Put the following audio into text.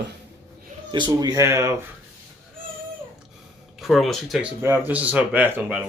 This is what we have for her when she takes a bath. This is her bathroom, by the